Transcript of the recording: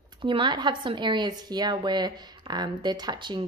You might have some areas here where they're touching.